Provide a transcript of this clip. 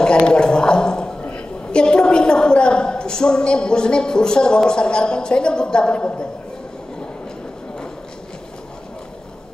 सरकारी गठबन्धन यत्रो विभिन्न कुरा सुन्ने बुझ्ने फुर्सद भएको सरकार पनि छैन, बुझ्दा पनि बुझ्दैन।